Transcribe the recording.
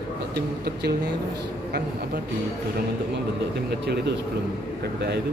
Tim kecilnya itu kan apa didorong untuk membentuk tim kecil itu sebelum PPTA itu.